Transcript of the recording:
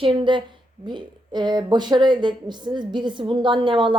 Yerinde bir başarı elde etmişsiniz. Birisi bundan nemalanmış.